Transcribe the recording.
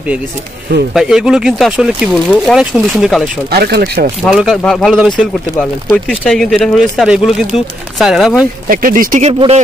পেয়ে গেছি। ভাই এগুলো কিন্তু আসলে কি বলবো, অনেক সুন্দর সুন্দর কালেকশন, আর কালেকশন আছে, ভালো ভালো দামে সেল করতে পারবেন। 35 টাকায় কিন্তু এটা রয়েছে। আর এগুলো কিন্তু চায় না ভাই, একটা ডিস্ট্রিক্টের পরে।